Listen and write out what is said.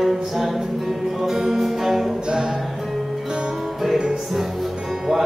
ฉันคนแข็งแรง ไม่รู้สึกว่า